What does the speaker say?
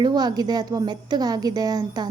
ತೆಳುವಾಗಿದೆ ಅಥವಾ ಮೆತ್ತಗಾಗಿದೆ ಅಂತ.